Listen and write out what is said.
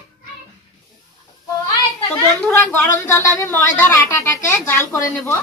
তো বন্ধুরা, গরম জলে আমি ময়দার আটাটাকে জাল করে নেব।